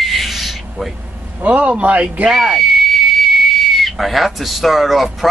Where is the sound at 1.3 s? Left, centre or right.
Right.